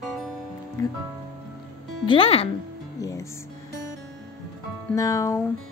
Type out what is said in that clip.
Gram. Yes. Now,